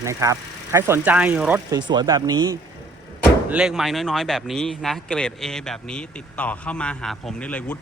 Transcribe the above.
นะครับ ใครสนใจรถสวยๆ แบบนี้ เลขไมล์น้อยๆ แบบนี้นะ เกรด A แบบนี้ติดต่อเข้ามาหาผมได้เลยวุฒ